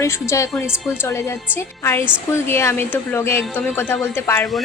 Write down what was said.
সুজা এখন স্কুল চলে যাচ্ছে। আর স্কুল গিয়ে আমি তো ব্লগে একদমই কথা বলতে পারবো না।